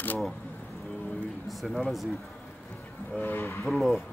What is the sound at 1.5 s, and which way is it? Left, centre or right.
Speech, centre.